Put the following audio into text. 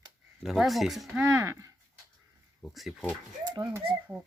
160 165 66 166